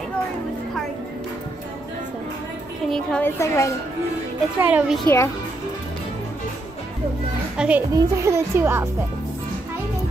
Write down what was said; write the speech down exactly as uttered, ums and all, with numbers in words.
So, can you come? It's like right, it's right over here. Okay, these are the two outfits.